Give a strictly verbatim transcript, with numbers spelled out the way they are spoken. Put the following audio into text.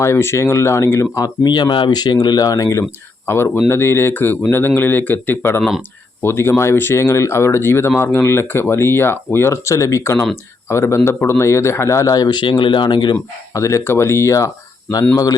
വിഷയങ്ങളിലാണെങ്കിലും ആത്മീയമായ വിഷയങ്ങളിലാണെങ്കിലും അവർ ഉന്നതിയിലേക്ക് ഉന്നതങ്ങളിലേക്ക് എത്തിപ്പെടണം. ഭൗതികമായ വിഷയങ്ങളിൽ അവരുടെ ജീവിതമാർഗങ്ങളിലൊക്കെ വലിയ ഉയർച്ച ലഭിക്കണം. അവർ ബന്ധപ്പെടുന്ന ഏത് ഹലാലായ വിഷയങ്ങളിലാണെങ്കിലും അതിലൊക്കെ വലിയ നന്മകൾ.